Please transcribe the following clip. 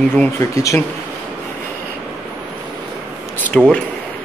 Room for kitchen, store.